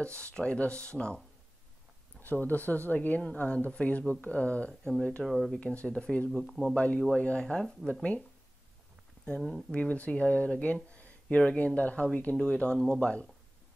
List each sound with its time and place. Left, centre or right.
0.0 s speech: centre
2.2 s speech: left
5.2 s speech: centre
5.5 s speech: centre
6.4 s speech: centre
6.7 s speech: left
9.7 s speech: left